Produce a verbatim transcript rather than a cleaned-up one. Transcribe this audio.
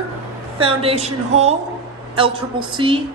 Foundation Hall, L C C C.